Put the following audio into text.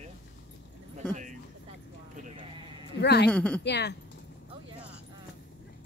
But they put it out. Right. Yeah. Oh yeah.